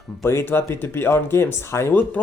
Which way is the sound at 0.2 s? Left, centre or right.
Left.